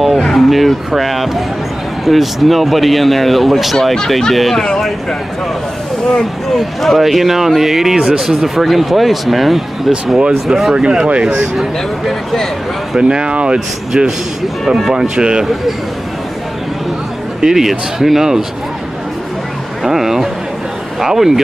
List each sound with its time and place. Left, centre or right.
0.0 s music: centre
2.0 s speech: centre
6.0 s speech: centre
6.6 s speech: centre
10.7 s speech: centre
12.1 s speech: centre
13.1 s speech: centre
17.4 s speech: centre
19.8 s a sound: centre
21.0 s speech: centre